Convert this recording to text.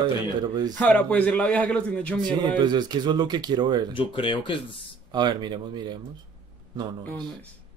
Pero pues, Ahora puede ser la vieja que lo tiene hecho mierda. Sí, pues es que eso es lo que quiero ver. Yo creo que es. A ver, miremos, miremos. No, no es. No, no es.